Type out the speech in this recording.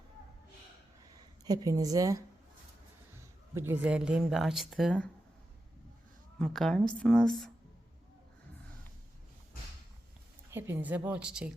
Hepinize bu güzelliğim de açtı. Bakar mısınız? Hepinize bol çiçek.